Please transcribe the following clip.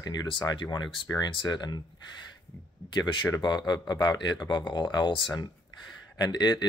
You decide you want to experience it and give a shit about it above all else. And it